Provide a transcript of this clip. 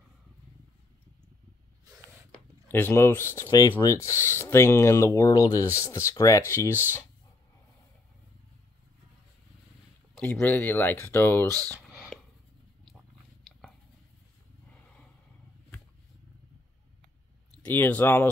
His most favorite thing in the world is the scratchies. He really likes those. He is almost